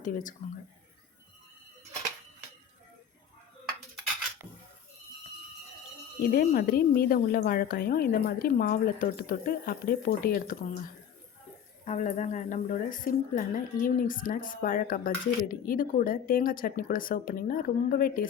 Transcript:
வச்சுக்கோங்க. இதே மாதிரி மீதம் உள்ள வாழைக்காயும் இந்த மாதிரி மாவில் தொட்டு தொட்டு அப்படியே போட்டு எடுத்துக்கோங்க. அவ்வளோதாங்க, நம்மளோட சிம்பிளான ஈவினிங் ஸ்நாக்ஸ் வாழைக்காய் பஜ்ஜி ரெடி. இது கூட தேங்காய் சட்னி கூட சர்வ் பண்ணிங்கன்னா ரொம்பவே டேஸ்ட்.